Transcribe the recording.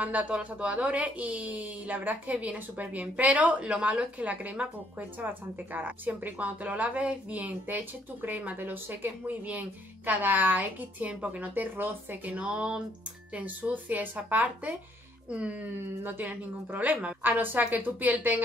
Manda a todos los tatuadores y la verdad es que viene súper bien, pero lo malo es que la crema pues cuesta bastante cara. Siempre y cuando te lo laves bien, te eches tu crema, te lo seques muy bien cada X tiempo, que no te roce, que no te ensucie esa parte, no tienes ningún problema. A no ser que tu piel tenga